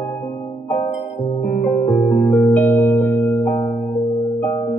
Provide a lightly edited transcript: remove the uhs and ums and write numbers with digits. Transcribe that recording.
(no speech)